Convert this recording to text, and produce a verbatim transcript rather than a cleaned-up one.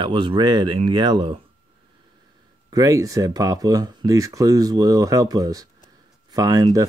Was red and yellow. Great, said Papa. These clues will help us find the